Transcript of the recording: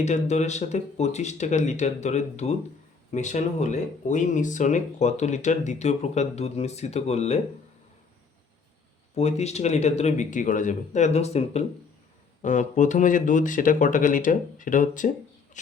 Litre দরের সাথে 25 টাকা লিটার দরের দুধ মেশানো হলে ওই মিশ্রণে কত লিটার দ্বিতীয় প্রকার দুধ মিশ্রিত করলে 35 টাকা লিটার দরে বিক্রি করা যাবে? একদম সিম্পল। প্রথমে যে দুধ সেটা ক টাকা লিটার? সেটা হচ্ছে